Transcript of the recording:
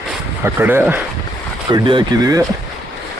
ಆ ಕಡೆ ಕಡ್ಡಿ ಹಾಕಿದೀವಿ.